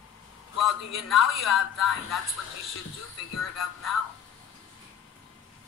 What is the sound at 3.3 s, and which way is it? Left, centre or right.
Speech, left.